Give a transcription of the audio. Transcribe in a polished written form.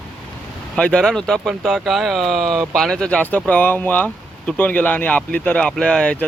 हय धरण होता, पण ता काय पाण्याचा जास्त प्रवाहामुळे तुटून गेला आणि आपली तर आपल्या ह्याच्यात.